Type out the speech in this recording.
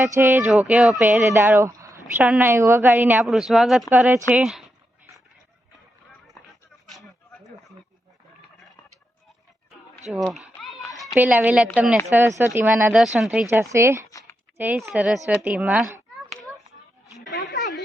છે. જો કેવો પહેરેદારો શરણાઈ વગાડીને આપણું સ્વાગત કરે છે. જો પેલા વેલા તમને સરસ્વતી માના દર્શન થઈ જશે. જય સરસ્વતી માં.